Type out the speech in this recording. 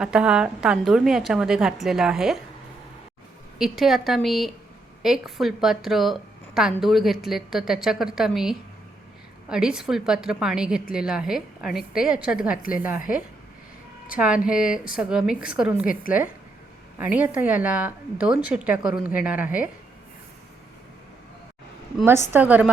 आता हा तांदूळ मी याच्यामध्ये घातलेला आहे. इथे आता मी एक फुलपात्र तांदूळ घेतलेत, तर त्याच्याकरता मी 2.5 फुलपात्र पाणी घेतलेलं आहे आणि ते याच्यात घातलेलं आहे. छान हे सगळं मिक्स करून घेतलं आहे आणि आता याला 2 शिट्ट्या करून घेणार आहे. मस्त गरमा.